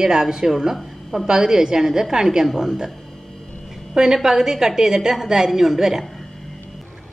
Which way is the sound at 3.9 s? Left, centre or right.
Centre.